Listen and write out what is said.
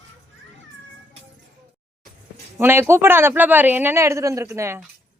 உன்னை கூப்பிட அந்த பிள்ளை பாரு என்னென்ன எடுத்துட்டு வந்திருக்குன்னு.